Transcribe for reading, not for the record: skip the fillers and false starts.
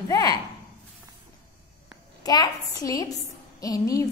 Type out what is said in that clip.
Cat sleeps anywhere.